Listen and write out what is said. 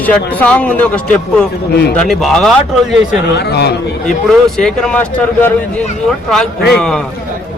Shirt song ఉంది ఒక step, దాన్ని బాగా ట్రోల్ చేశారు. ఇప్పుడు శేఖర్ మాస్టర్ గారు.